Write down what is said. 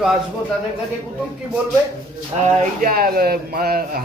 আসবো তাদের কাছে। কুতুব কি বলবে? এই যে।